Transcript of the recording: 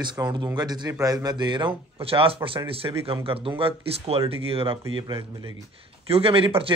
Discount दूंगा, जितनी price मैं दे रहा हूँ 50% इससे भी कम कर दूंगा इस क्वालिटी की अगर आपको ये प्राइस मिलेगी, क्योंकि मेरी परचेज।